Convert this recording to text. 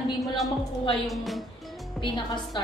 Hindi mo lang makukuha yung pinaka-star.